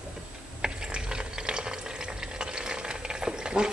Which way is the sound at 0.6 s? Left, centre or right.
Right.